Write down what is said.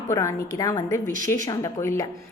அன்றைக்கி தான் வந்து விசேஷம் அந்த கோயிலில்.